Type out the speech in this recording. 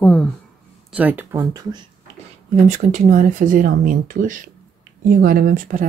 Com 18 pontos e vamos continuar a fazer aumentos. E agora vamos para